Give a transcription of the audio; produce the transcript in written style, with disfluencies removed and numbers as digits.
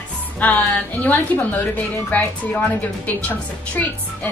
And you want to keep them motivated, right? So you don't want to give them big chunks of treats.